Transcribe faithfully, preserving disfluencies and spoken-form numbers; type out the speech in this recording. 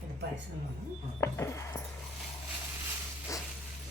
ಇದು ಪಾಯಸ.